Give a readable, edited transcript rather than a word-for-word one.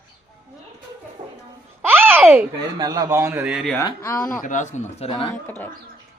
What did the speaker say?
ఏయ్! ఇక్కడ ఏది మెల్ల బాగుంది కదా ఏరియా. అవును. ఇక్కడ రాసుకుందాం, సరేనా? ఇక్కడ.